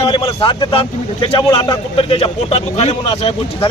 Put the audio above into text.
मला साथ देतात. त्याच्यामुळे आता कुठतरी त्याच्या पोटात दुखायला म्हणून अशा गोष्टी झाल्या.